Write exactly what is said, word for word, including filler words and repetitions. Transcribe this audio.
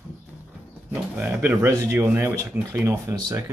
Not bad. A bit of residue on there, which I can clean off in a second.